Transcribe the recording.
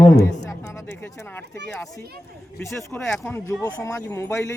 আপনারা দেখেছেন 8 থেকে 80। বিশেষ করে এখন যুব সমাজ মোবাইলেই।